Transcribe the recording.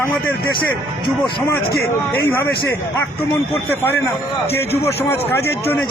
আমাদের দেশের যুব সমাজকে এইভাবে সে আক্রমণ করতে পারে না। যে যুব সমাজ কাজের জন্য।